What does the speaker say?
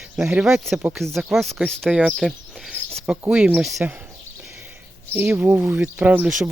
Нагріватися, поки з закваскою стояти. Спакуємося. І Вову відправлю, щоб.